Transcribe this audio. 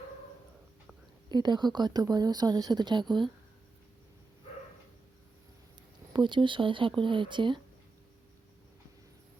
এই দেখো কত বড় সরস্বতী ঠাকুর, প্রচুর সরস্বতী ঠাকুর হয়েছে।